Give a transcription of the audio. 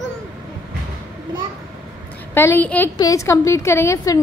पहले एक page complete करेंगे, फिर।